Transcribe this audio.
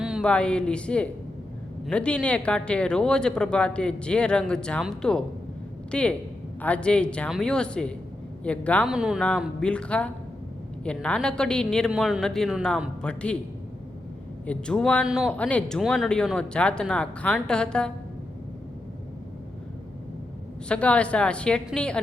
લંબાયેલી છે. નદીને કાંઠે રોજ પ્રભાતે જે રંગ જામતો તે આજેય જામ્યો છે. એ ગામનું નામ બિલખા. એ નાનકડી નિર્મળ નદીનું નામ ભઠ્ઠી. એ જુવાનો અને જુવાનડીઓનો જાતના ખાંટ હતા. સગાળશા શેઠની.